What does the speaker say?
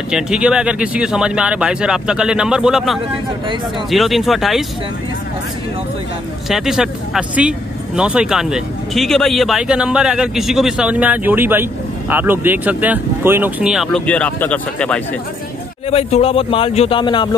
ठीक है भाई, अगर किसी को समझ में आ रहा है भाई से राब्ता कर ले। नंबर बोला अपना। 0328 3780 991। ठीक है भाई, ये भाई का नंबर है, अगर किसी को भी समझ में आए जोड़ी भाई आप लोग देख सकते हैं, कोई नुक्स नहीं है, आप लोग जो है राब्ता कर सकते हैं भाई से। चलिए भाई, थोड़ा बहुत माल जो था मैंने आप लोग।